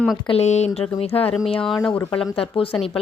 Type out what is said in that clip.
மக்களே, இன்றைக்கு மிக அருமையான ஒரு பழம் தர்பூசணி பழம்.